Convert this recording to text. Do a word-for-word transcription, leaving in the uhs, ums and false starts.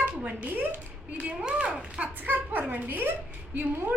అండి, ఇదేమో పచ్చకర్పూరం అండి. ఈ మూడు.